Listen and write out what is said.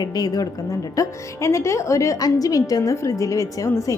ചെയ്ത് കൊടുക്കുന്നുണ്ട് കേട്ടോ. എന്നിട്ട് ഒരു 5 മിനിറ്റ് ഒന്ന് ഫ്രിഡ്ജിൽ വെച്ച് ഒന്ന് സെറ്റ്.